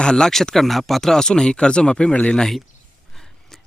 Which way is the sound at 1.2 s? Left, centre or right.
Centre.